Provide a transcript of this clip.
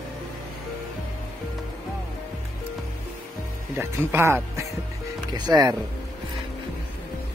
Pindah tempat. Geser.